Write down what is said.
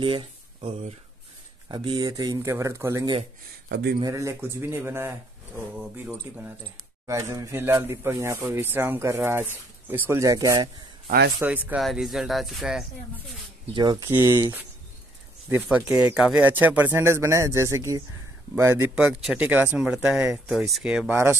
लिए। और अभी ये तो इनके व्रत खोलेंगे। अभी मेरे लिए कुछ भी नहीं बनाया तो अभी रोटी बनाते हैं। गाइस अभी फिलहाल दीपक यहाँ पर विश्राम कर रहा है, आज स्कूल जाके आया। आज तो इसका रिजल्ट आ चुका है, जो कि दीपक के काफ़ी अच्छे परसेंटेज बने। जैसे कि दीपक छठी क्लास में पढ़ता है तो इसके 1200।